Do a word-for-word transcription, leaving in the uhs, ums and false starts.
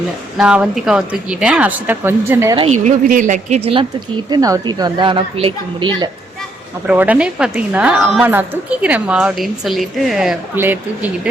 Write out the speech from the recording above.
நான் அவந்திகாவை தூக்கிட்டேன். அர்ஷிதா கொஞ்ச நேரம் இவ்வளோ பெரிய லக்கேஜ் எல்லாம் தூக்கிக்கிட்டு நான் ஊற்றிட்டு வந்தேன். ஆனால் பிள்ளைக்கு முடியல. அப்புறம் உடனே பார்த்தீங்கன்னா, அம்மா நான் தூக்கிக்கிறேம்மா அப்படின்னு சொல்லிட்டு பிள்ளைய தூக்கிக்கிட்டு.